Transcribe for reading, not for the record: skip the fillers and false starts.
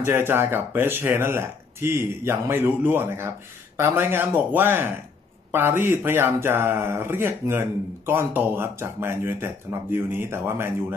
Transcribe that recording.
เจรจากับเปแอสเชนั่นแหละที่ยังไม่ลุล่วงนะครับ ตามรายงานบอกว่า ปารีสพยายามจะเรียกเงินก้อนโตครับจากแมนยูไนเต็ดสำหรับดีลนี้แต่ว่าแมนยู